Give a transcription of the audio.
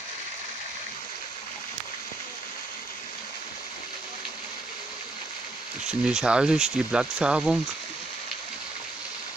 Das finde ich herrlich, die Blattfärbung.